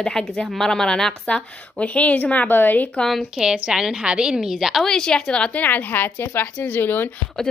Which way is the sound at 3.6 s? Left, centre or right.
Centre.